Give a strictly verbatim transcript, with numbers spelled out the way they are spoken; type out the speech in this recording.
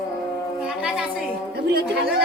একা আছে। ভালো।